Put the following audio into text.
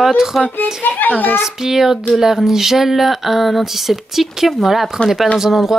Autre, un respire, de l'arnigel, un antiseptique. Voilà, après on n'est pas dans un endroit